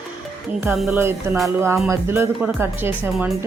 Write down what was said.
ఇంకా అందులో విత్తనాలు ఆ మధ్యలోది కూడా కట్ చేసామంటే.